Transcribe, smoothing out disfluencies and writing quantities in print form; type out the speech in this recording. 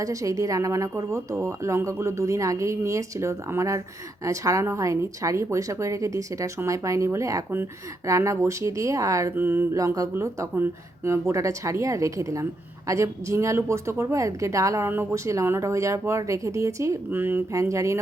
আছে সেই দিয়ে রান্নাবান্না করব। তো লঙ্কাগুলো দুদিন আগেই নিয়ে এসেছিলো, আমার আর ছাড়ানো হয়নি, ছাড়িয়ে পরিষ্কার করে রেখে দিই, সেটা সময় পাইনি বলে এখন রান্না বসিয়ে দিয়ে আর লঙ্কাগুলো তখন বোটাটা ছাড়িয়ে আর রেখে দিলাম। আজ ঝিঙে আলু পোস্ত করবো, একদিকে ডাল আর অন্ন বসিয়ে দিলাম, অন্নটা হয়ে যাওয়ার পর রেখে দিয়েছি, ফ্যান ঝাড়িয়ে।